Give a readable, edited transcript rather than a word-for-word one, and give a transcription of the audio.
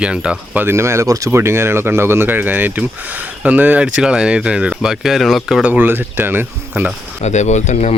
കേട്ടോ. അപ്പോൾ അതിന്റെ മേലെ കുറച്ച് പൊടിയും കാര്യങ്ങളൊക്കെ ഉണ്ടാവും, ഒന്ന് കഴുകാനായിട്ടും ഒന്ന് അടിച്ച് കളയാനായിട്ടുണ്ട്. ബാക്കി കാര്യങ്ങളൊക്കെ ഇവിടെ ഫുള്ള് സെറ്റാണ് കണ്ടോ. അതേപോലെ തന്നെ.